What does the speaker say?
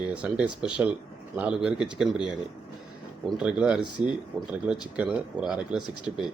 Sunday special 4 பேருக்கு chicken biryani. 1.5 kilo அரிசி, 1.5 kilo chicken, ஒரு அரை கிலோ 65.